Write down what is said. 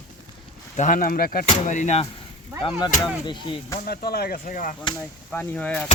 ধান আমরা কাটতে পারি না, কামলার দাম বেশি, বন্যায় তলায় গেছে গা, বন্যায় পানি হয়ে।